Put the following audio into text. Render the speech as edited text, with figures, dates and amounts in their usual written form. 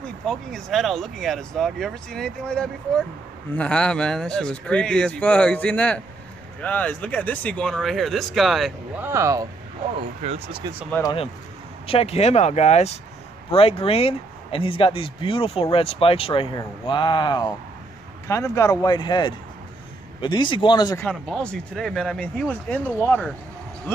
Poking his head out looking at us, dog. You ever seen anything like that before? Nah, man, that shit was creepy as fuck. Bro. You seen that? Guys, look at this iguana right here. This guy, wow. Whoa, here, let's get some light on him. Check him out, guys. Bright green, and he's got these beautiful red spikes right here. Wow. Kind of got a white head. But these iguanas are kind of ballsy today, man. I mean, he was in the water.